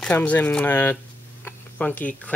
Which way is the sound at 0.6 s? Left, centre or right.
Left.